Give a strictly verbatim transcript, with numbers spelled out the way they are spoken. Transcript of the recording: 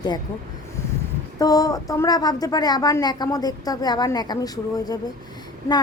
দেখো তো তোমরা ভাবতে পারে আবার ন্যাকামো দেখতে হবে, আবার ন্যাকামি শুরু হয়ে যাবে। না।